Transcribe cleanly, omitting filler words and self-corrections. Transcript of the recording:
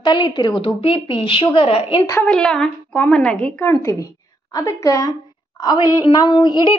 ತಲೆ ತಿರುಗೋದು, BP, sugar ಇಂಥವೆಲ್ಲ ಕಾಮನ್ನಾಗಿ ಕಾಣ್ತೀವಿ. ಅದಕ್ಕೆ ಅವೆಲ್ಲ ನಾವು ಇಡೀ.